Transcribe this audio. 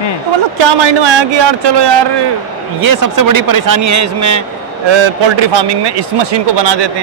तो मतलब क्या माइंड में आया कि यार चलो यार ये सबसे बड़ी परेशानी है इसमें पोल्ट्री फार्मिंग में, इस मशीन को बना देते हैं।